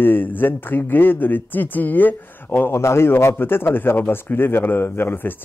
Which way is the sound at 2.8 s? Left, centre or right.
Left.